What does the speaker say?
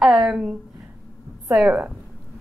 So.